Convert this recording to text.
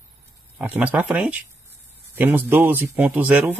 Aqui mais para frente, temos 12.0